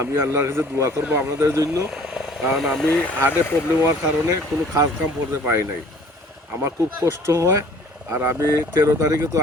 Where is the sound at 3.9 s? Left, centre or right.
Right.